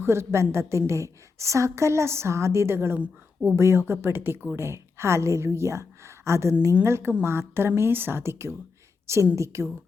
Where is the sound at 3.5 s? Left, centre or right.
Right.